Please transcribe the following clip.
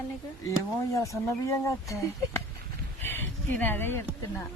నీకు? ఏమో, ఇవాళ సన్న బియ్యం కాక. నేను అదే చెప్తున్నా.